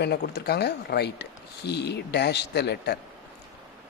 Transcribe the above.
என்ன கொடுத்துருக்காங்க? Write. He dash the letter.